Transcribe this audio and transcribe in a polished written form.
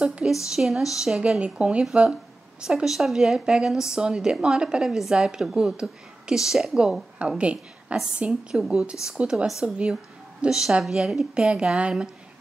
Cristina chega ali com o Ivan, só que o Xavier pega no sono e demora para avisar para o Guto que chegou alguém. Assim que o Guto escuta o assovio do Xavier, ele pega a arma.